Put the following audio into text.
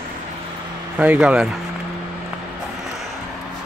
Aí, galera.